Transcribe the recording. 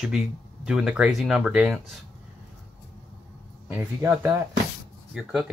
Should be doing the crazy number dance. And if you got that, you're cooking.